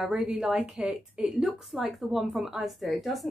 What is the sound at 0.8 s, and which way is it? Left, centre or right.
Speech, right.